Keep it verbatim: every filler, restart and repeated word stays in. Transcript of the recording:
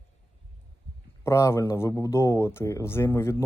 Правильно вибудовувати взаємовідносини.